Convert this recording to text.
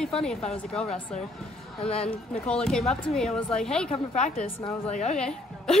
Be funny if I was a girl wrestler. And then Nicola came up to me and was like, hey, come to practice. And I was like, okay.